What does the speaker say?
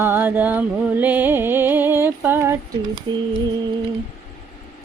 పాదములే పట్టితి.